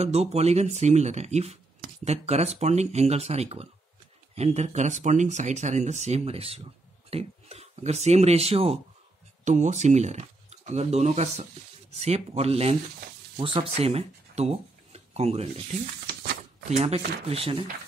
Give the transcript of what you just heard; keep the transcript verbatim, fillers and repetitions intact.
दो polygon similar है if the corresponding angles are equal and their corresponding sides are in the same ratio. ठीक, अगर same ratio हो तो वो सिमिलर है, अगर दोनों का शेप और लेंथ वो सब सेम है तो वो कॉन्ग्रुएंट है। ठीक है, तो यहाँ पे क्वेश्चन है।